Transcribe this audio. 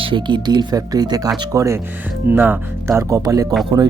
সে কি ড্রিল ফ্যাক্টরিতে কাজ করে? না, তার কপালে কখনোই।